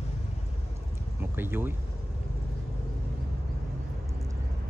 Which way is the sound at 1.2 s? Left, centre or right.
Centre.